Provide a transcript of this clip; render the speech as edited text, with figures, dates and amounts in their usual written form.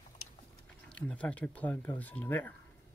And the factory plug goes into there.